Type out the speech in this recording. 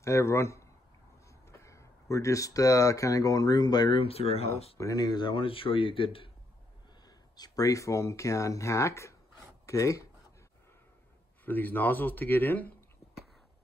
Hey everyone, we're just kind of going room by room through our house. But anyways, I wanted to show you a good spray foam can hack, okay, for these nozzles to get in.